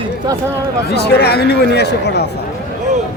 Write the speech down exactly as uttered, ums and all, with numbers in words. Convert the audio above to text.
বিশ করে আমি নিব, নিয়ে এসে কটা আছে।